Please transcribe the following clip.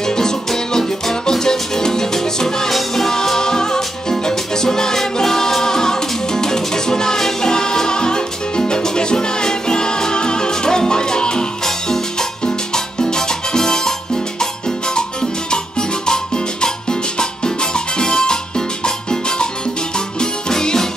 De su pelo lleva la noche. La cumbia es una hembra, la cumbia es una hembra, la cumbia es una hembra, la cumbia es una hembra. ¡Vamos allá!